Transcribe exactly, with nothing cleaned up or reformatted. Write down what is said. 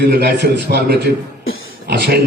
Licence পারমিটের আশায়।